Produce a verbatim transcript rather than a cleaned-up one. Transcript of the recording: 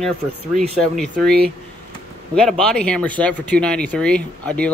For three seventy-three. We got a body hammer set for two ninety-three. I do.